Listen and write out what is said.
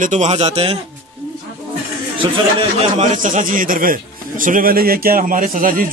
तो वहाँ जाते हैं। सबसे पहले ये हमारे चाचा जी इधर पे, सबसे पहले ये क्या हमारे चाचा जी।